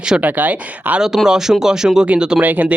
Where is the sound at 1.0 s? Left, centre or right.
Centre.